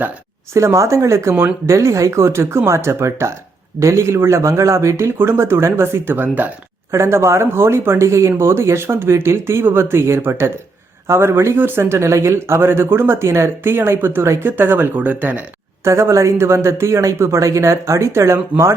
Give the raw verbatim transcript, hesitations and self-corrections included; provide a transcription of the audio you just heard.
சில மாதங்களுக்கு முன் டெல்லி ஹைகோர்ட்டுக்கு மாற்றப்பட்டார். டெல்லியில் உள்ள பங்களா வீட்டில் குடும்பத்துடன் வசித்து வந்தார். கடந்த வாரம் ஹோலி பண்டிகையின் போது யஷ்வந்த் வீட்டில் தீ விபத்து ஏற்பட்டது. அவர் வெளியூர் சென்ற நிலையில் அவரது குடும்பத்தினர் தீயணைப்புத் துறைக்கு தகவல் கொடுத்தனர். தகவல் அறிந்து வந்த தீயணைப்பு படையினர் அடித்தளம் மாடி.